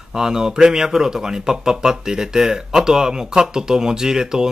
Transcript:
Premiere Pro とかにパッパッパって入れて、あとはもうカットと文字入れと。